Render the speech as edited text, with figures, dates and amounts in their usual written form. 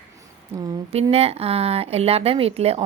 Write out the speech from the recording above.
പിന്നെ എല്ലാവരുടെയും വീട്ടിൽ.